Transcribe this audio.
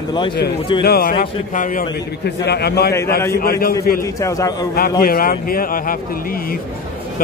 The live stream, we'll do it. No, I have to carry on with it because I might. Okay, then are you willing to give your details out over the live happy around here? I have to leave.